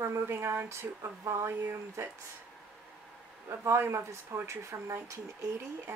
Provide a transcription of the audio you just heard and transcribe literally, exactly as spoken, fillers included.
We're moving on to a volume that a volume of his poetry from nineteen eighty.